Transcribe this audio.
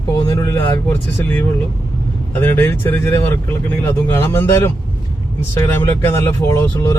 പോകുന്നതിനുള്ളിൽ ആകെ കുറച്ച് ദിവസം ലീവുള്ളൂ. അതിനിടയിൽ ചെറിയ ചെറിയ വർക്കുകളൊക്കെ ഉണ്ടെങ്കിൽ അതും കാണാം. എന്തായാലും ഇൻസ്റ്റാഗ്രാമിലൊക്കെ നല്ല ഫോളോവേഴ്സ് ഉള്ള.